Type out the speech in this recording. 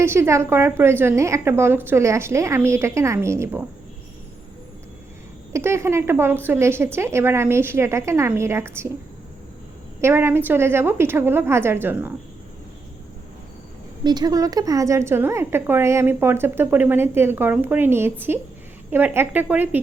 বেশি জাল করার প্রয়োজন নেই, একটা বলক চলে আসলে আমি এটাকে নামিয়ে নিব। এই তো এখানে একটা বলক চলে এসেছে। এবার আমি এই শিরাটাকে নামিয়ে রাখছি। এবার আমি চলে যাব পিঠাগুলো ভাজার জন্য। পিঠাগুলোকে ভাজার জন্য একটা কড়াইয়ে আমি পর্যাপ্ত পরিমাণে তেল গরম করে নিয়েছি। এবার একটা করে